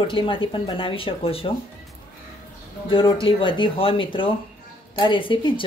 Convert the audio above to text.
રોટલીમાંથી પણ બનાવી શકો છો. જો રોટલી વધી હોય મિત્રો, તો આ રેસીપી.